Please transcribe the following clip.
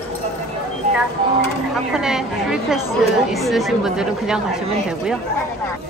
하코네 free pass 있으신 분들은 그냥 가시면 되고요.